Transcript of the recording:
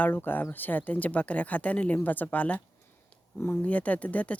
आळू का त्यांच्या बकऱ्या खात्या ना लिंबाचा पाला, मग येत्या तर देत्या.